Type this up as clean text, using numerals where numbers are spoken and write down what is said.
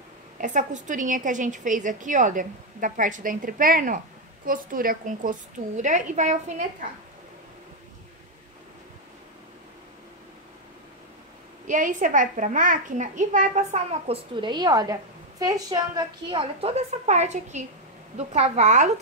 Essa costurinha que a gente fez aqui, olha, da parte da entreperna, ó, costura com costura e vai alfinetar. E aí, você vai pra máquina e vai passar uma costura aí, olha, fechando aqui, olha, toda essa parte aqui do cavalo.